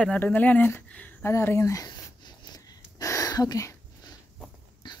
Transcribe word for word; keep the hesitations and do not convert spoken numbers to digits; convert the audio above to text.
കേട്ടോ. ഇന്നലെയാണ് ഞാൻ അതറിയുന്നത്. ഓക്കെ.